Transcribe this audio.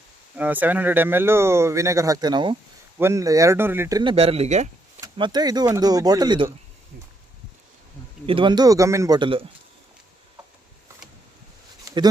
700 ml vinegar ಹಾಕ್ತೇವೆ ನಾವು 200 ಲೀಟ್ರಿನ ಬ್ಯಾರಲಿಗೆ. ಮತ್ತು ಇದು ಒಂದು ಬಾಟಲ್, ಇದು ಒಂದು ಗಮ್ಮಿನ ಬಾಟಲು. ಇದು.